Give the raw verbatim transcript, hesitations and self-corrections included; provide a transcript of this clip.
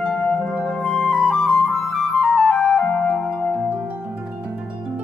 (no speech)